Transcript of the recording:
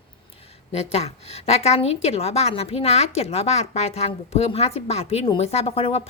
เนี่ยจ้ะรายการนี้700 บาทนะพี่นะ700 บาทปลายทางบวกเพิ่ม50 บาทพี่หนูไม่ทราบว่าเขาเรียกว่า